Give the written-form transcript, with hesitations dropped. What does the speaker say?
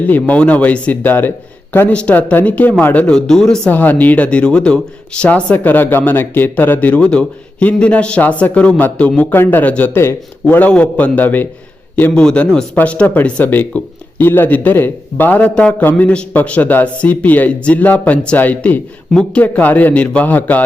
ಮೌನ ವಹಿಸಿದ್ದಾರೆ. ಕನಿಷ್ಠ ತನಿಖೆ ಮಾಡಲು ದೂರು ಸಹ ನೀಡದಿರುವುದು, ಶಾಸಕರ ಗಮನಕ್ಕೆ ತರದಿರುವುದು ಹಿಂದಿನ ಶಾಸಕರು ಮತ್ತು ಮುಖಂಡರ ಜೊತೆ ಒಳ ಒಪ್ಪಂದವೇ ಎಂಬುದನ್ನು ಸ್ಪಷ್ಟಪಡಿಸಬೇಕು. ಇಲ್ಲದಿದ್ದರೆ ಭಾರತ ಕಮ್ಯುನಿಸ್ಟ್ ಪಕ್ಷದ ಸಿಪಿಐ ಜಿಲ್ಲಾ ಪಂಚಾಯಿತಿ ಮುಖ್ಯ ಕಾರ್ಯನಿರ್ವಾಹಕ.